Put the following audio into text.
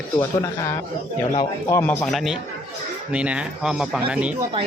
ตัวโทษนะครับ เดี๋ยวเราอ้อมมาฝั่งด้านนี้ นี่นะฮะอ้อมมาฝั่งด้านนี้